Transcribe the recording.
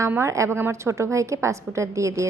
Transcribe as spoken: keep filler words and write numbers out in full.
আমার এবং আমার ছোট ভাইকে পাসপোর্টটা দিয়ে দিয়ে।